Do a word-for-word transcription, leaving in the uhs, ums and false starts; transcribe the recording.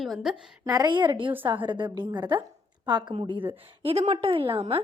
வந்து நிறைய ரெடியூஸ் ஆகிறது அப்படிங்கிறத பார்க்க முடியுது. இது மட்டும் இல்லாமல்.